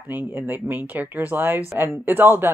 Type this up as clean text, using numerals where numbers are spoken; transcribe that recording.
In the main characters' lives, and it's all done.